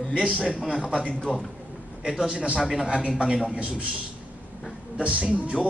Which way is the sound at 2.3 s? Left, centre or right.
Right.